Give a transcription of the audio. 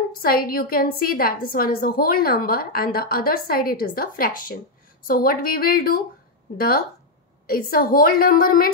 Side you can see that this one is the whole number and the other side it is the fraction. So what we will do, it's a whole number means